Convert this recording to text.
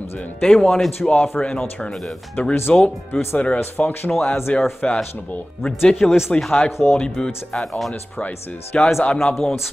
In. They wanted to offer an alternative. The result? Boots that are as functional as they are fashionable. Ridiculously high quality boots at honest prices. Guys, I'm not blowing